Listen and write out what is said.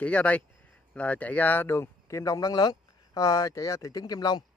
Chỉ ra đây là chạy ra đường Kim Long Láng Lớn, chạy ra thị trấn Kim Long.